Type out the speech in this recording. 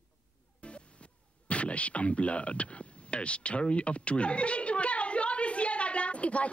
Flesh and Blood, a story of twins. If I